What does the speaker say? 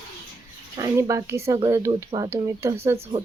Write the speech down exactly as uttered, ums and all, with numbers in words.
आणि बाकी सगळं दूध पहा तुम्ही, तसंच होतं.